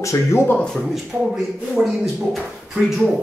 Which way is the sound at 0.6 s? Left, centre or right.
Centre.